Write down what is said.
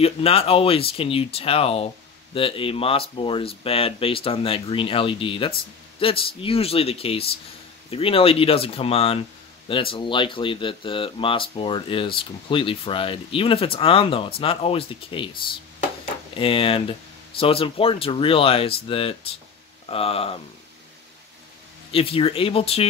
Not always can you tell that a MOSBoard is bad based on that green LED. That's usually the case. If the green LED doesn't come on, then it's likely that the MOSBoard is completely fried. Even if it's on, though, it's not always the case. And so it's important to realize that if you're able to